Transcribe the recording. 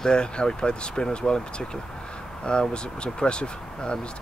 There, how he played the spin as well in particular was impressive. He's